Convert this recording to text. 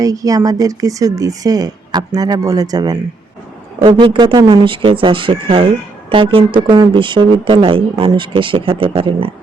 কি আমাদের কিছু দিছে? আপনারা বলে যাবেন। অভিজ্ঞতা মানুষকে যা শেখায় তা কিন্তু কোনো বিশ্ববিদ্যালয় মানুষকে শেখাতে পারে না।